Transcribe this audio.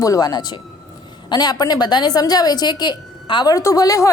બોલવાના છે અને આપણને બધાને સમજાવે છે કે આવડતું ભલે હોય.